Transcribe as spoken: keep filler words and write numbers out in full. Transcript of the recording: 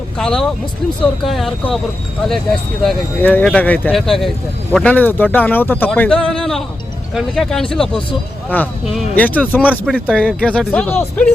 ಕಾಲ ಮುಸ್ಲಿಮ್ಸ್ ಅವ್ರ ಯಾರ್ಕೋ ಒಬ್ರು ಕಾಲೇ ಜಾಸ್ತಿ ಇದಾಗೈತೆ. ಏ- ಏಟಾಗೈತೆ. ಲೇಟಾಗೈತೆ. ಒಟ್ಟಿನಲ್ಲಿ ದೊಡ್ಡ ಅನಾಹುತ ತಪ್ಪ. ದೊಡ್ಡ ಕಣ್ಣಿಗೆ ಕಾಣಿಸಿಲ್ಲ ಬಸ್ಸು. ಹಾಂ, ಎಷ್ಟು ಸುಮಾರು ಸ್ಪೀಡ್ ಇತ್ತು K S R T C? Speed.